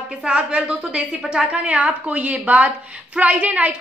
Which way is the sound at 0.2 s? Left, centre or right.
Centre.